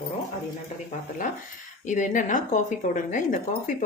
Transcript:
போகிறோம். அது என்னன்றதை பார்த்துடலாம். இது என்னென்னா காஃபி பவுடருங்க. இந்த காஃபி.